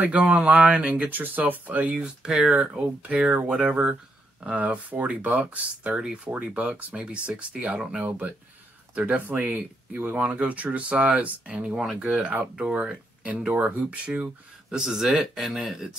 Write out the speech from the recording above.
Go online and get yourself a used pair, old pair, whatever. 40 bucks, 30, 40 bucks, maybe 60. I don't know, but they're definitely, you would want to go true to size and you want a good outdoor, indoor hoop shoe. This is it, and it's